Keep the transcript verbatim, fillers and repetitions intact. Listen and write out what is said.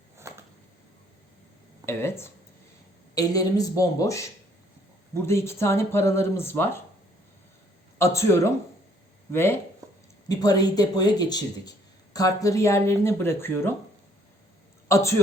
Evet. Ellerimiz bomboş. Burada iki tane paralarımız var. Atıyorum ve bir parayı depoya geçirdik. Kartları yerlerine bırakıyorum. Atıyorum.